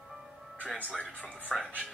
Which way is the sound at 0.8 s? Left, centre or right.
Left.